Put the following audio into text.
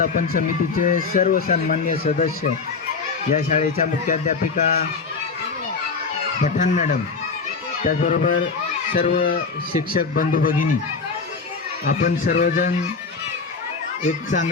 आपण समितीचे सर्व सन्मान्य सदस्य, या शाळेच्या मुख्याध्यापिका पठाण मॅडम, त्याचबरोबर सर्व शिक्षक बंधू भगिनी, आपण सर्वजण एक चांगला.